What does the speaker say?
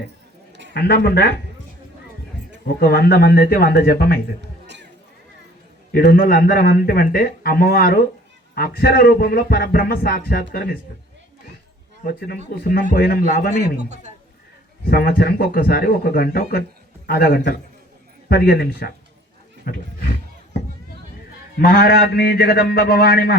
అందాముండ్రా? ఒక 100 మంది అయితే 100 జపం అవుతుంది. ఈడున్న వాళ్ళు అందరం అంటే అమ్మవారు అక్షర రూపంలో పరబ్రహ్మ సాక్షాత్కారం ఇస్తుంది. వచ్చినాం, కూర్చున్నాం, పోయినాం, లాభమేమి? సంవత్సరంకి ఒక్కసారి ఒక గంట, ఒక అర్ధ గంట, 15 నిమిషాలు అట్లా. మహారాజ్ఞి జగదంబ భవాని.